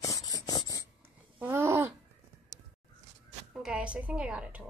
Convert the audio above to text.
Ugh. Okay, so I think I got it to